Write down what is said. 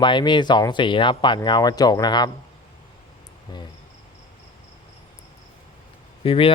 ใบมีดสองสีนะครับ ปัดเงากระจกนะครับ พี่ๆ